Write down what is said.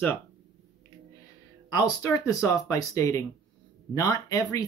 So, I'll start this off by stating not every